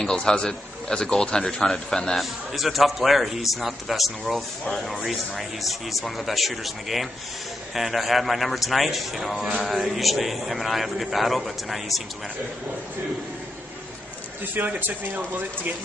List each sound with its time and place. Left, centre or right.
0.0 s a man's voice: centre
2.1 s a man's voice: centre
14.4 s speech: right